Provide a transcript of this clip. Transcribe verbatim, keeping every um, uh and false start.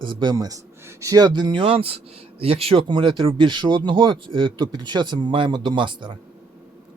С Б М С. Ще один нюанс: якщо акумуляторів більше одного, е, то підключатися ми маємо до мастера.